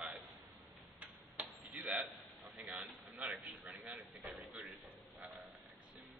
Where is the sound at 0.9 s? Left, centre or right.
Centre.